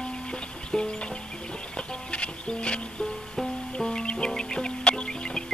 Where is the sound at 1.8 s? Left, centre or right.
Left.